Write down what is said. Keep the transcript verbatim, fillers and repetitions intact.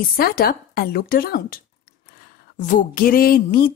Sat up and looked around. वो गिरे नीचे।